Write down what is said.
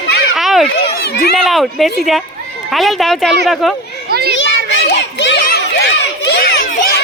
Out Jinal, out. બેસી જા. હાલ હાલ, દાવ ચાલુ રાખો.